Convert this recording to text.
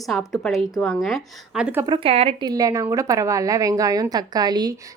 சாப்பிட்டு பழகிக்குவாங்க. அதுக்கப்புறம் கேரட் இல்லைன்னா கூட பரவாயில்ல, வெங்காயம், தக்காளி,